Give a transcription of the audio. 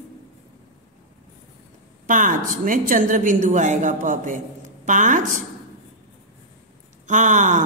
5 में चंद्र बिंदु आएगा प पे। 5 आम।